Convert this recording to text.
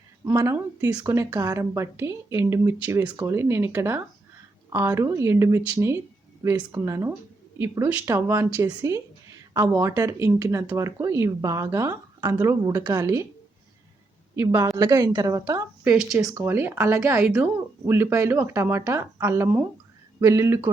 మనం తీసుకునే కారం బట్టి ఎండుమిర్చి వేసుకోవాలి. నేను ఇక్కడ 6 ఎండుమిర్చిని వేసుకున్నాను. ఇప్పుడు స్టవ్ ఆన్ చేసి ఆ వాటర్ ఇంకినంత వరకు ఇవి బాగా అందులో ఉడకాలి. ఇవి బాగా అయిన తర్వాత పేస్ట్ చేసుకోవాలి. అలాగే 5 ఉల్లిపాయలు, ఒక టమాటా, అల్లము, వెల్లుల్లి.